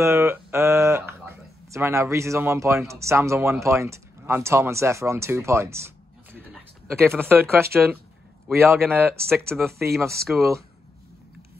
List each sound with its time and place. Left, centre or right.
0.0 s speech: centre